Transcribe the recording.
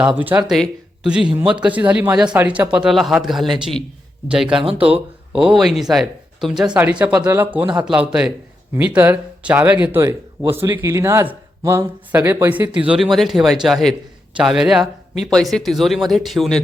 विचारते, तुझी हिंमत कशी झाली माझ्या साडीच्या पदराला हात घालण्याची? जयकांत म्हणतो, ओ वहिनी साहेब, तुमच्या साडीच्या पदराला कोण हात लावतंय? मी तर चाव्या घेतोय. वसुली केली ना आज, मग सगळे पैसे तिजोरीमध्ये ठेवायचे आहेत. चाव्या द्या, मी पैसे तिजोरीमध्ये ठेवून येतो.